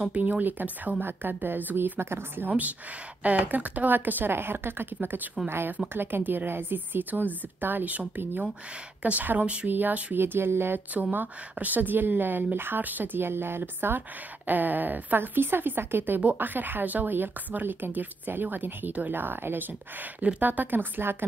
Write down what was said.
Champignons اللي كنمسحوهم هكا بزويف، ما كنغسلهمش. كنقطعوها هكا شرائح رقيقه كيف ما كتشوفوا معايا. في مقلة كندير زيت الزيتون، الزبدة، les champignons، كنشحرهم شوية شوية ديال الثومه، رشه ديال الملحة، رشه ديال البزار. ففيسع فيسع كيطيبوا. آخر حاجة وهي القزبر اللي كندير في التالي وغادي نحيدو على جنب. البطاطا كنغسلها.